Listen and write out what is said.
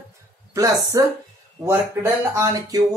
Plus work done on Q.